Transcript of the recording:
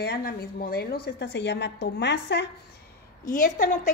Vean a mis modelos, esta se llama Tomasa y esta no tengo.